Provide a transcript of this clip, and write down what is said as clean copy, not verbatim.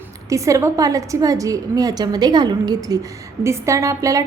ती सर्व पालकची भाजी मी ह्याच्यामध्ये घालून घेतली. दिसताना आपल्याला.